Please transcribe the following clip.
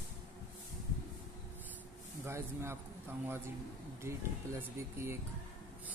Guys मैं आपको बताऊंगा आज DSSSB की एक।